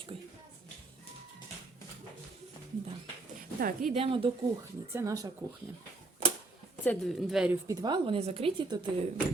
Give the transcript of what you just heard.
Да. Так, і йдемо до кухні. Це наша кухня. Це двері в підвал, вони закриті, тут.